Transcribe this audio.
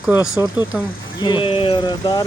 Якого сорту там? Є радар.